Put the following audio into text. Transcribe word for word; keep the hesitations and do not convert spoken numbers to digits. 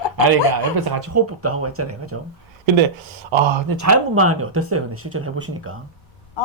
아니, 그러니까 옆에서 같이 호흡법도 하고 했잖아요, 그죠? 근데 아, 근데 자연분만이 어땠어요? 근데 실제로 해보시니까.